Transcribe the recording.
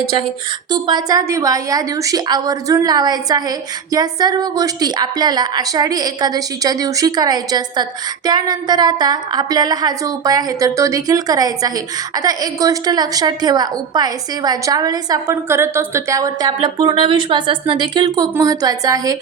आहे. तुपाचा दिवा या दिवशी आवर्जून लावायचा आहे. या सर्व गोष्टी आपल्याला आषाढी एकादशीच्या दिवशी करायच्या असतात. त्यानंतर आता आपल्याला हा जो उपाय आहे तर तो देखील करायचा आहे. आता एक गोष्ट लक्षात ठेवा, उपाय सेवा ज्या वेळेस आपण करत असतो त्यावरती आपला पूर्ण विश्वास असणं देखील खूप महत्त्वाचं आहे.